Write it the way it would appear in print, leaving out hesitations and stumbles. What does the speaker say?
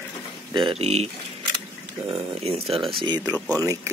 dari instalasi hidroponik.